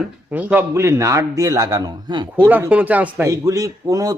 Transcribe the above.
সবগুলি নাট দিয়ে লাগানো। হ্যাঁ, খোলার কোনো চান্স নাই। এইগুলি কোনো।